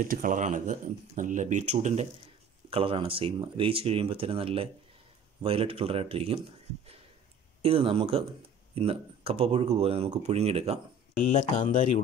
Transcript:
കളറാണിത്, നല്ല ബീട്രൂട്ടിന്റെ കളറാണ്. സെയിം വേവിച്ച് കഴിയുമ്പോഴത്തേന് നല്ല വയലറ്റ് കളറായിട്ടിരിക്കും. ഇത് നമുക്ക് ഇന്ന് കപ്പപ്പുഴുക്ക് പോലെ നമുക്ക് പുഴുങ്ങിയെടുക്കാം. നല്ല കാന്താരി.